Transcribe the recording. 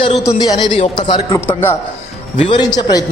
జరుగుతుంది అనేది ఒక్కసారి క్లుప్తంగా వివరించే ప్రయత్నం.